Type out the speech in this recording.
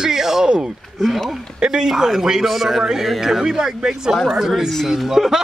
She old. And then you gonna wait on her right here? Can we like make some progress?